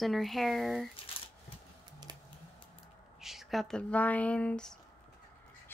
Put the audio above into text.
In her hair. She's got the vines.